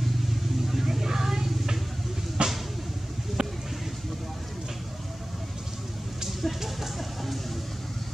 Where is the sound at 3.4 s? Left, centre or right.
Right.